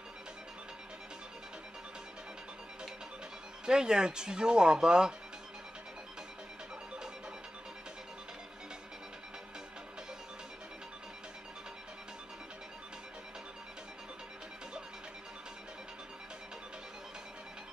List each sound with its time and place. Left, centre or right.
3.6 s speech: centre